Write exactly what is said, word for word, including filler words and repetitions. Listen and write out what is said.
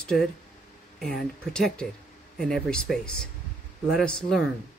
And protected in every space. Let us learn.